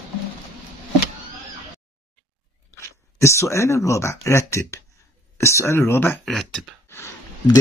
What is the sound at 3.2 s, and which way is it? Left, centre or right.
Speech, left.